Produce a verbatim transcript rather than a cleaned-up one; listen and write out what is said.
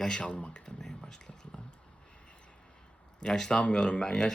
Yaş almak demeye başladılar. Yaşlanmıyorum ben. Yaş